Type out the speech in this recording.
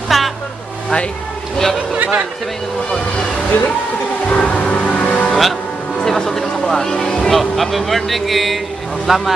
Ay. Pan, si may mo ko. Ha? Si masulti mo sa kuha. Oh, happy birthday kay. Oh, salamat.